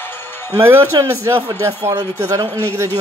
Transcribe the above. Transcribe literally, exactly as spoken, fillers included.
My real term is there for death fodder because I don't need to do.